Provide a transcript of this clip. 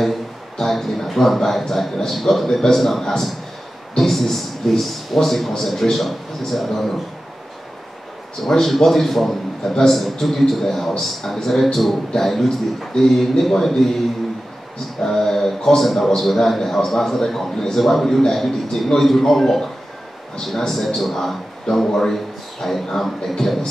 Tile cleaner. Go and buy tile cleaner. She got to the person and asked, "This is this. What's the concentration?" The person said, "I don't know." So when she bought it from the person, took it to the house and decided to dilute it. The neighbor in the cousin that was with her in the house now started complaining. He said, "Why will you dilute the thing? No, it will not work." And she now said to her, "Don't worry, I am a chemist."